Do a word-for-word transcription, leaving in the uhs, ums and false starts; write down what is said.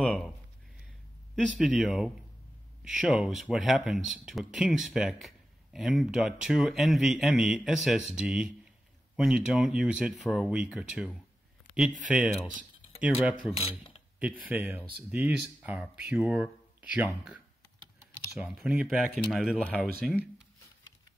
Hello. This video shows what happens to a KingSpec M dot two N V M E S S D when you don't use it for a week or two. It fails irreparably. It fails. These are pure junk. So I'm putting it back in my little housing.